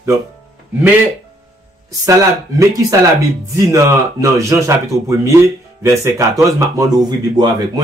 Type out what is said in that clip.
Donk, men kisa Labib di nan Jan chapitre premye, vèsè 14, m ap mande w ouvri Bib ou avèk mwen.